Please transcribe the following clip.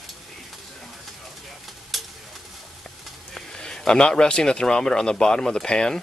I'm not resting the thermometer on the bottom of the pan.